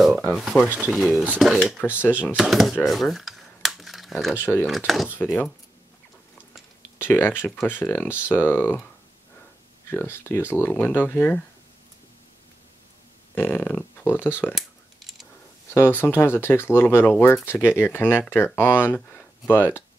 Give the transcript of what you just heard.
So I'm forced to use a precision screwdriver, as I showed you in the tools video, to actually push it in. So just use a little window here and pull it this way. So sometimes it takes a little bit of work to get your connector on, but